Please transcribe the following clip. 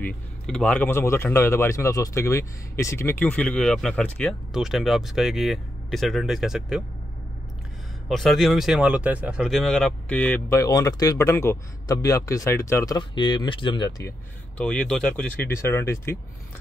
भी, क्योंकि बाहर का मौसम बहुत ठंडा हो जाता है बारिश में, तो आप सोचते हैं कि भाई एसी में क्यों फ्यूल अपना खर्च किया, तो उस टाइम पे आप इसका एक ये डिसएडवांटेज कह सकते हो। और सर्दियों में भी सेम हाल होता है। सर्दियों में अगर आप ये ऑन रखते हो इस बटन को, तब भी आपके साइड चारों तरफ ये मिस्ट जम जाती है। तो ये दो चार कुछ इसकी डिसएडवांटेज थी।